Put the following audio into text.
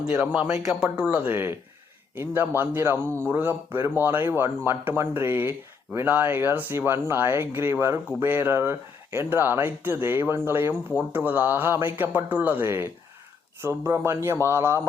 மந்திரம் அமைக்கப்பட்டுள்ளது. இந்த மந்திரம் முருகப் பெருமானை மட்டுமன்றி விநாயகர், சிவன், அயக்ரீவர், குபேரர் என்ற அனைத்து தெய்வங்களையும் போற்றுவதாக அமைக்கப்பட்டுள்ளது. சுப்பிரமணிய மாலா.